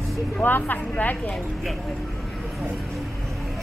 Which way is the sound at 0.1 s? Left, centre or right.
Centre.